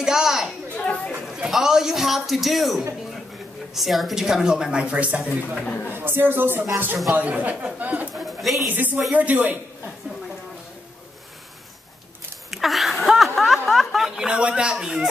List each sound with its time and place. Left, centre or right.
0.0 s a sound: centre
0.7 s chatter: left
1.2 s a man's voice: centre; by 5.6 s right
5.9 s speech: right
8.1 s bird: centre
8.6 s speech: right
12.4 s a sound: centre